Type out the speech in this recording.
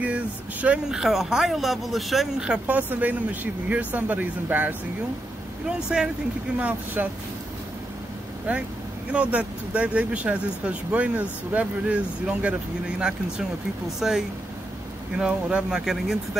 Is a higher level is Shomin Charpasim Ve'enam Meshivim. You hear somebody is embarrassing you, you don't say anything, keep your mouth shut. Right? You know that the Eibush has his cheshbonis, whatever it is, you don't get it, you're not concerned what people say, you know, whatever, I'm not getting into that.